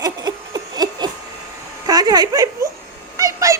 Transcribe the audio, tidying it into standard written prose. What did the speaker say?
강아지 하이파이브! 하이파이브!